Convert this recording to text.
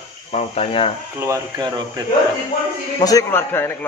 Mau tanya. Keluarga Robert. Maksudnya keluarga ini.